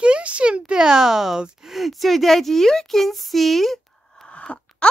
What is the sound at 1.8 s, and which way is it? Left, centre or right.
Speech, centre.